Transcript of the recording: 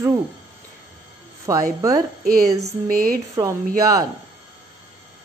True. Fiber is made from yarn.